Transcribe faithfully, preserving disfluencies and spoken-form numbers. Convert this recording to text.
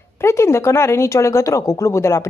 Pretinde că n-are nicio legătură cu clubul de la